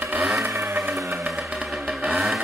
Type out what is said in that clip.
(no speech)